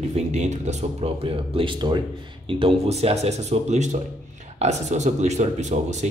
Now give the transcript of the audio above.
Ele vem dentro da sua própria Play Store. Então você acessa a sua Play Store. Acessou a sua Play Store, pessoal, você